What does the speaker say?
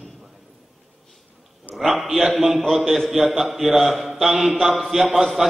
Rakyat memprotes, dia tak kira, tangkap siapa saja.